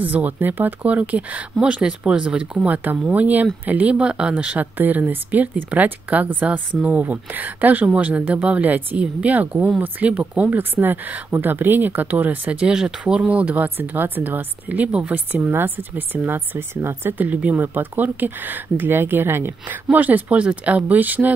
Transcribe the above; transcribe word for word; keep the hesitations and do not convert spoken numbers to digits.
Азотные подкормки, можно использовать гумат аммония, либо нашатырный спирт и брать как за основу. Также можно добавлять и в биогумус, либо комплексное удобрение, которое содержит формулу двадцать двадцать двадцать, либо восемнадцать восемнадцать восемнадцать. Это любимые подкормки для герани. Можно использовать обычное.